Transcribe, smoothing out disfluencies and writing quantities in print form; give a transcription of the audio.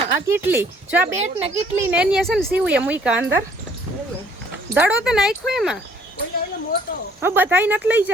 આ કેટલી જો આ બેટ ને કેટલી ને એની છે ને સીવું એ મૂક્યા અંદર. દડો તો નાખ્યો એમાં. હવે બધાય નથી લઈ.